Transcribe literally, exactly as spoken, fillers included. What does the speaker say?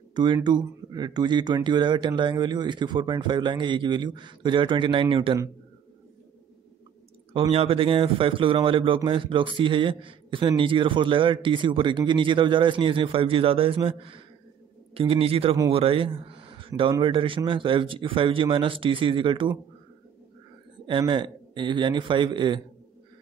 Two into two g twenty हो जाएगा, ten लाएंगे वैल्यू, इसकी four point five लाएंगे ए की वैल्यू, तो हो जाएगा ट्वेंटी नाइन न्यूटन। अब हम यहाँ पे देखें फाइव किलोग्राम वाले ब्लॉक में, ब्लॉक सी है ये, इसमें नीचे की तरफ फोर्स लगेगा टी सी ऊपर, क्योंकि नीचे की तरफ जा रहा है इसलिए इसमें फाइव जी ज़्यादा है इसमें, क्योंकि नीचे की तरफ मूव हो रहा है ये डाउनवर्ड डायरेक्शन में। तो F G five G minus T C is equal to M A यानी फाइव ए।